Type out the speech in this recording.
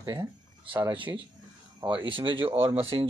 पे है सारा चीज़। और इसमें जो और मशीन।